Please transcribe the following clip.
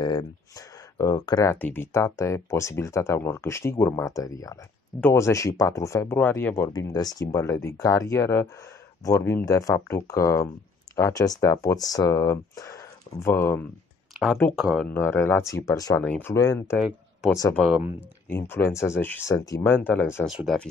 Creativitate, posibilitatea unor câștiguri materiale. 24 februarie vorbim de schimbările din carieră, vorbim de faptul că acestea pot să vă aducă în relații persoane influente, pot să vă influențeze și sentimentele în sensul de a fi